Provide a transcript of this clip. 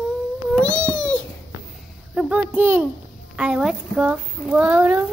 Whee! We're both in. All right, let's go float.